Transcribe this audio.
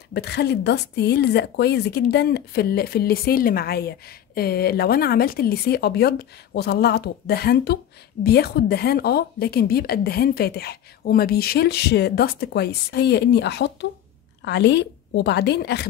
بتخلي ال dust يلزق كويس جدا في الليسيه اللي معايا. لو أنا عملت الليسيه أبيض وطلعته دهنته بياخد دهان، لكن بيبقى الدهان فاتح وما بيشيلش dust كويس. هي اني احطه عليه وبعدين.